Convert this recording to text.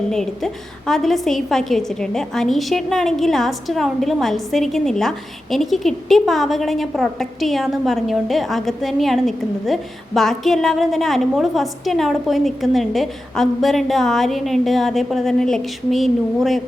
എല്ലാം എടുത്ത് അതിൽ സേഫാക്കി വെച്ചിട്ടുണ്ട്. അനീഷേട്ടനാണെങ്കിൽ ലാസ്റ്റ് റൗണ്ടിൽ മത്സരിക്കുന്നില്ല. എനിക്ക് കിട്ടിയ പാവകളെ ഞാൻ പ്രൊട്ടക്റ്റ് ചെയ്യാമെന്ന് പറഞ്ഞുകൊണ്ട് അകത്ത് തന്നെയാണ് നിൽക്കുന്നത്. ബാക്കി എല്ലാവരും തന്നെ അനുമോള് ഫസ്റ്റ് തന്നെ അവിടെ പോയി നിൽക്കുന്നുണ്ട്. അക്ബറുണ്ട്, ആര്യനുണ്ട്, അതേപോലെ തന്നെ ലക്ഷ്മി, നൂറ്.